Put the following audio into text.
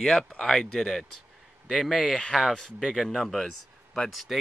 Yep, I did it. They may have bigger numbers, but they